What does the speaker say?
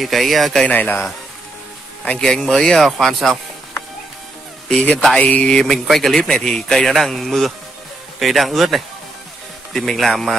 Cái cây này là anh kia anh mới khoan xong. Thì hiện tại mình quay clip này thì cây nó đang mưa, cây đang ướt này. Thì mình làm.